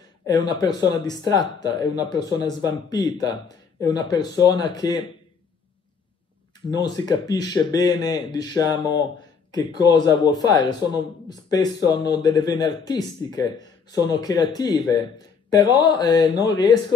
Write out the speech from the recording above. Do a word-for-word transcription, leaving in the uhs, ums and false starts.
È una persona distratta, è una persona svampita, è una persona che non si capisce bene, diciamo, che cosa vuol fare. Sono, spesso hanno delle vene artistiche, sono creative, però eh, non riescono